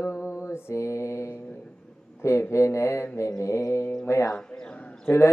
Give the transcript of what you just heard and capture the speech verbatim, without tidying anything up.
စီဖေဖေနဲ့မေမေမရသူလဲ။